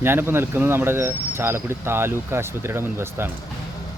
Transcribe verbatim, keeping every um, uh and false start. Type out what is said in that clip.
ഞാനിപ്പോൾ നിൽക്കുന്നത് നമ്മുടെ ചാലക്കുടി താലൂക്ക് ആശുപത്രിയുടെ മുൻവശത്താണ്.